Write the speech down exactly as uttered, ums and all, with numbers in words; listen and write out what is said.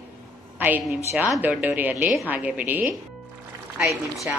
ಐದು ನಿಮಿಷ ದೊಡ್ಡೂರಿಯಲ್ಲಿ ಹಾಗೆ ಬಿಡಿ. ಐದು ನಿಮಿಷ.